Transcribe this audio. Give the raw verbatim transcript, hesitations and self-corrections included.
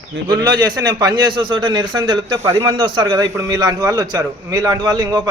గుళ్ళో చేస్తే నేను పని చేసే చోట నిరసన తెలిపితే పది మంది వస్తారు కదా. ఇప్పుడు మీలాంటి వాళ్ళు వచ్చారు, మీలాంటి వాళ్ళు ఇంకో.